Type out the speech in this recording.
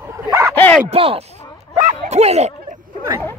Hey, boss! Quit it! Come on.